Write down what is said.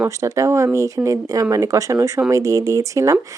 মশলাটাও আমি এখানে মানে কষানোর সময় দিয়ে দিয়েছিলাম।